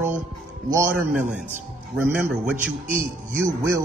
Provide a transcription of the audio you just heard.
Watermelons. Remember, what you eat, you will.